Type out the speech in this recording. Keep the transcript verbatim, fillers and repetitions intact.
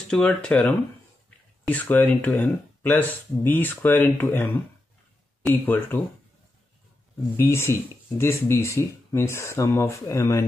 Stewart theorem, B square into n plus B square into m equal to B C. This B C means sum of m and